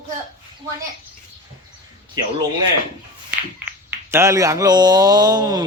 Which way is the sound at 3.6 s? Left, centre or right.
Centre.